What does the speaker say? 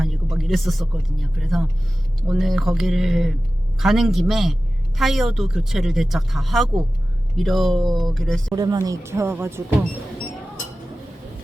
다니고 막 이랬었거든요. 그래서 오늘 거기를 가는 김에 타이어도 교체를 대짝 다 하고 이러기로 했어요. 오랜만에 이케 와가지고.